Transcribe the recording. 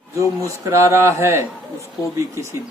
जो मुस्कुरा रहा है उसको भी किसी।